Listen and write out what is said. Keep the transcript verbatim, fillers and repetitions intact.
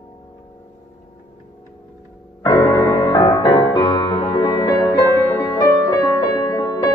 (no speech)